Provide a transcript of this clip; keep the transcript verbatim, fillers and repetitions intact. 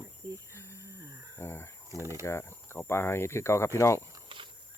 สวัสดีค่ะ อ่ามื้อนี้ก็เข้าป่าหาเห็ดคือเก่าครับพี่น้อง